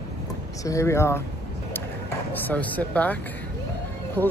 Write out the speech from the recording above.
So here we are. So sit back, pull